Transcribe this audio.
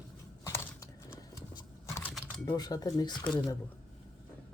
ডোর সাথে মিক্স করে নেব।